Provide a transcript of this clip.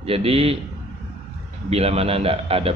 Jadi bila mana ada